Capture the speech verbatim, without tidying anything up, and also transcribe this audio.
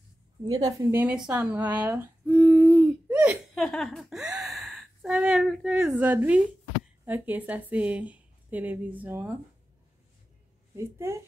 M gentan fin benyen, men Samuel. Samuel dezòd wi. Ok, sa se televizyon an. Vite.